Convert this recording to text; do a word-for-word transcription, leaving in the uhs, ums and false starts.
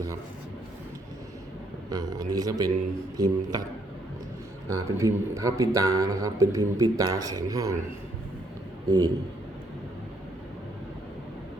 นะครับ อ่าอันนี้ก็เป็นพิมพ์ตัด อ่าเป็นพิมพ์พระปิตานะครับ เป็นพิมพ์ปิตาแขนห่าง นี่